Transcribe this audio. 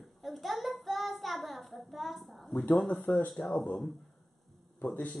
We've done the first album of the first song. We've done the first album, but this